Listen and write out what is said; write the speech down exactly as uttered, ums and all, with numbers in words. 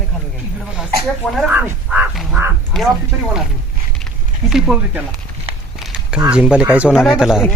Safe होणारच नाही या बाबतीत तरी होणार नाही. किती पळू दे त्याला. काही जिंबाले काहीच होणार नाही त्याला.